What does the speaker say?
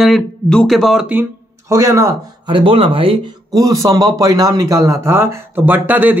यानी 2 के पावर 3 हो गया ना। अरे बोलना भाई, कुल संभव परिणाम निकालना था तो बट्टा दे।